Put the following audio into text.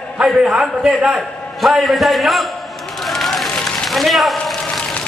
ให้บริหารประเทศได้ ใช่ไม่ใช่พี่น้อง อันนี้ครับ